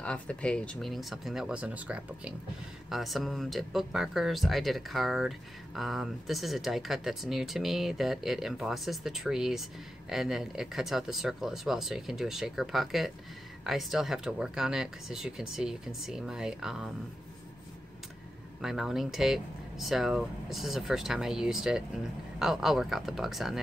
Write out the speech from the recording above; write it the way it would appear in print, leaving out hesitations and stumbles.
Off the page, meaning something that wasn't a scrapbooking. Some of them did bookmarkers. I did a card. This is a die cut that's new to me, that it embosses the trees and then it cuts out the circle as well, so you can do a shaker pocket. I still have to work on it because as you can see my mounting tape. So this is the first time I used it, and I'll work out the bugs on that.